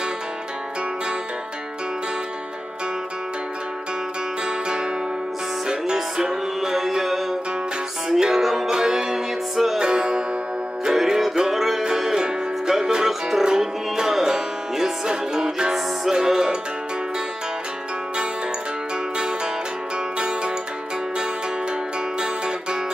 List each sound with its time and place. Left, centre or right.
4.5 s music: right
5.9 s music: centre
9.8 s music: right
10.9 s music: centre
19.1 s music: right